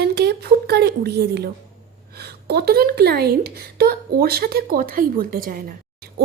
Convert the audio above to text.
ফুটকারে উড়িয়ে দিল। কতজন ক্লায়েন্ট তো ওর সাথে কথাই বলতে চায় না।